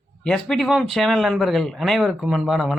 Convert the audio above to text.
SPD form channel நண்பர்கள் அனைவருக்கும் அன்பான வணக்கம்.